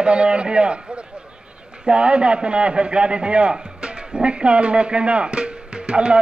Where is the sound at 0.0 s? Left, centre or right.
Right.